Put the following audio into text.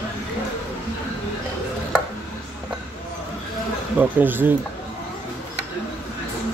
باقي جديد.